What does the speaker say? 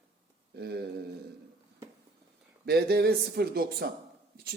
BDV 0.90 için.